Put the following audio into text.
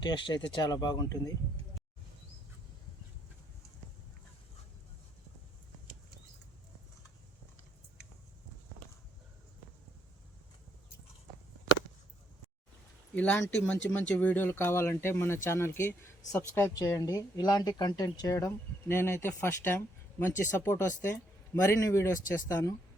Taste అయితే చాలా బాగుంటుంది. ఇలాంటి మంచి మంచి వీడియోలు కావాలంటే మన ఛానల్కి సబ్స్క్రైబ్ చేయండి. ఇలాంటి కంటెంట్ చేయడం నేనైతే ఫస్ట్ టైం. మంచి సపోర్ట్ వస్తే మరిన్ని వీడియోస్ చేస్తాను.